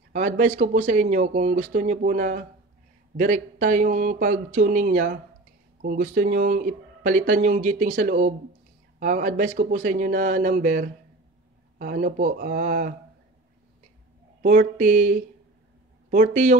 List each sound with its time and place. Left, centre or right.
0.1 s speech: right
14.4 s speech: right